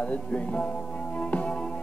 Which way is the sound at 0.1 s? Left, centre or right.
Left.